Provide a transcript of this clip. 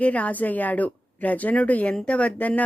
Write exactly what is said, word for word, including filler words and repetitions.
రాజయ్యాడు. రజనుడు ఎంత వద్దన్నా.